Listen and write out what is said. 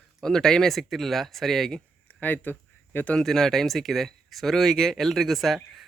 ಒಂದು ಟೈಮೇ ಸಿಗ್ತಿರ್ಲಿಲ್ಲ ಸರಿಯಾಗಿ. ಆಯಿತು, ಇವತ್ತೊಂದು ದಿನ ಟೈಮ್ ಸಿಕ್ಕಿದೆ. ಸ್ವರುವಿಗೆ ಎಲ್ರಿಗೂ ಸಹ.